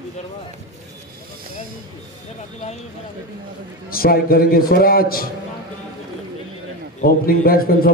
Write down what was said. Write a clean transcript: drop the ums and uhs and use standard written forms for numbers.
Strike करेंगे Swaraj, opening batsman.